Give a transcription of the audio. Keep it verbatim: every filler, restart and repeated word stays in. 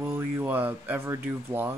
Will you, uh, ever do vlogs?